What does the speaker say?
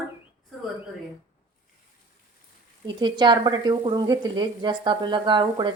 सुरुवात करूया. इथे 4 बटाटे उकडून घेतलेले, जास्त आपल्याला गाळ उकडायचे.